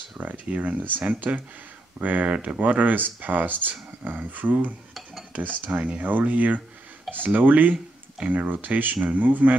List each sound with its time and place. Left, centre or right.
0.2 s speech: right